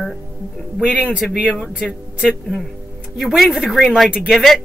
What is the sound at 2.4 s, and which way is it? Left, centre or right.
Speech, centre.